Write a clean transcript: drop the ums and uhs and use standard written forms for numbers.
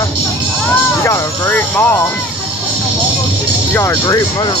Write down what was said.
You got a great mom. You got a great mother.